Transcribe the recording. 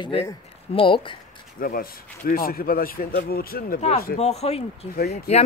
Nie? Mógł. Zobacz, tu jeszcze chyba na święta było czynne, bo jeszcze Tak, bo choinki. Choinki. Ja.